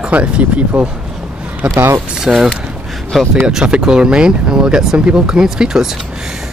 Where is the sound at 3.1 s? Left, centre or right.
Centre.